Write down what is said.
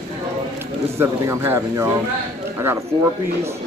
This is everything I'm having, y'all. I got a 4-piece.